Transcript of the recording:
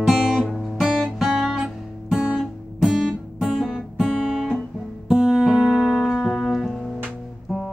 (no speech)